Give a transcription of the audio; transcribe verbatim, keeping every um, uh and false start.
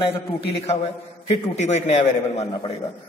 है तो to T लिखा हुआ है, फिर टू टी को एक नया वेरिएबल मानना पड़ेगा।